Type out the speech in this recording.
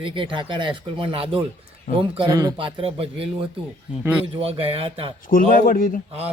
તરીકે ઠાકર હાઈસ્કૂલમાં નાદોલ કુંભકર્ણનું પાત્ર ભજવેલું હતું, એ જોવા ગયા હતા. સ્કૂલમાં પડવી હતું? હા.